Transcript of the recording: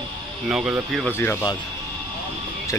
Naugaja Pir Wazirabad.